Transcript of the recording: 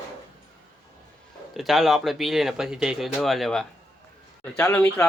તો ચાલો આપણે પી લઈને પછી જઈશું દવા લેવા. તો ચાલો મિત્રો.